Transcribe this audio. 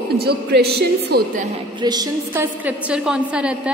जो क्रिश्चियंस होते हैं, क्रिश्चियंस का स्क्रिप्चर कौन सा रहता है?